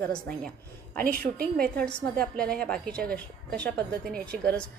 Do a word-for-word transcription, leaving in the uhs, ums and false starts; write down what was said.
गरज नाही आहे. आणि शूटिंग मेथड्समध्ये आपल्याला ह्या बाकीच्या कश कशा पद्धतीने याची गरज.